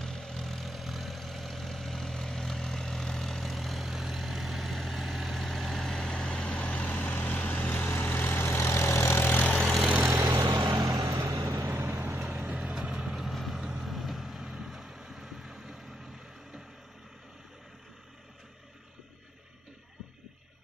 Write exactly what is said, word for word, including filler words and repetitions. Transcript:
(no speech)